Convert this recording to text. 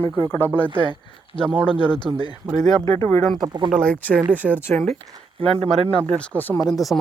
మీకు యొక్క డబ్బులు అయితే జమ అవడం జరుగుతుంది. మరి ఇదే అప్డేట్. వీడియోని తప్పకుండా లైక్ చేయండి, షేర్ చేయండి. ఇలాంటి మరిన్ని అప్డేట్స్ కోసం మరింత.